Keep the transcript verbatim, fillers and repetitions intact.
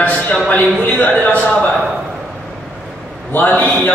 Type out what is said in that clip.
Generasi yang paling mulia adalah sahabat. Wali yang